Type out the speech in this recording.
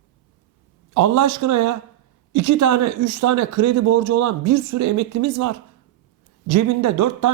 Allah aşkına ya. 2 tane, 3 tane kredi borcu olan bir sürü emeklimiz var. Cebinde 4 tane.